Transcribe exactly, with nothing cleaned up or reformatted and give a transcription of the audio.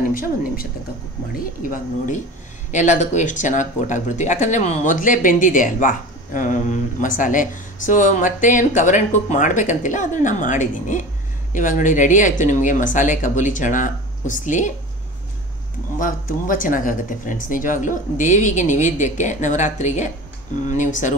ನಿಮಿಷ ಒಂದು ನಿಮಿಷ ತನಕ ಕುಕ್ ಮಾಡಿ. ಇವಾಗ ನೋಡಿ ಎಲ್ಲದಕ್ಕೂ ಎಷ್ಟು ಚೆನ್ನಾಗಿ ಕೋಟ್ ಆಗಿಬಿಡ್ತೀವಿ, ಯಾಕಂದರೆ ಮೊದಲೇ ಬೆಂದಿದೆ ಅಲ್ವಾ ಮಸಾಲೆ. ಸೊ ಮತ್ತೆ ಏನು cover and cook ಮಾಡಬೇಕಂತಿಲ್ಲ, ಆದರೆ ನಾನು ಮಾಡಿದ್ದೀನಿ. ಇವಾಗ ನೋಡಿ ರೆಡಿ ಆಯಿತು ನಿಮಗೆ ಮಸಾಲೆ ಕಬೂಲಿ ಚಣ ಉಸ್ಲಿ. ತುಂಬ ತುಂಬ ಚೆನ್ನಾಗಾಗುತ್ತೆ ಫ್ರೆಂಡ್ಸ್, ನಿಜವಾಗ್ಲೂ ದೇವಿಗೆ ನೈವೇದ್ಯಕ್ಕೆ ನವರಾತ್ರಿಗೆ ನೀವು ಸರ್ವ್.